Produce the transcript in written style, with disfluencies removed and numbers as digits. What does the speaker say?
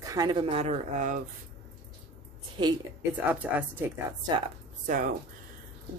Kind of a matter of it's up to us to take that step. So.